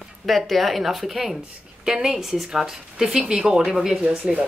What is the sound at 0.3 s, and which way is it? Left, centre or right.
Speech, centre.